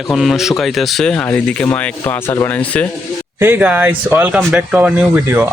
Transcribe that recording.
এখন শুকাইতেছে, আর এদিকে মা একটু আচার বানাইছে। Hey guys, welcome back to our new video.